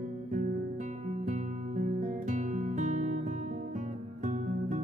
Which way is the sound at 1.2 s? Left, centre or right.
Right.